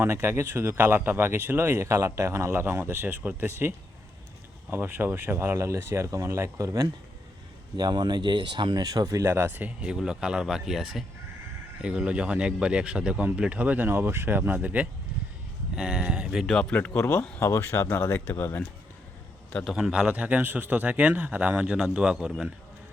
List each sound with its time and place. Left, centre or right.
0.0 s speech: right
7.8 s speech: right
9.3 s speech: right
9.8 s speech: centre
16.5 s speech: centre
16.8 s speech: left
17.2 s speech: centre
17.4 s speech: left
19.6 s speech: centre